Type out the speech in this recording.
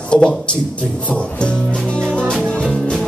1, 2, 3, 4.